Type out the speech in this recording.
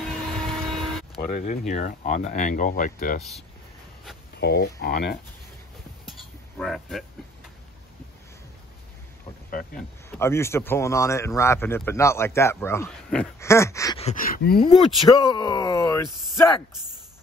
Put it in here on the angle like this. Pull on it. Wrap it. Put it back in. I'm used to pulling on it and wrapping it, but not like that, bro. Mucho sex!